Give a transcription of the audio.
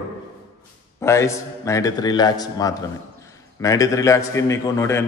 Price 93 lakhs మాత్రమే. 93 ల్యాక్స్కి మీకు 180.